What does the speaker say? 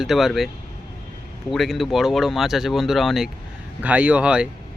ফেলতে পারবে। পুকুরে কিন্তু বড় বড় মাছ আছে বন্ধুরা, অনেক ঘাইও হয়।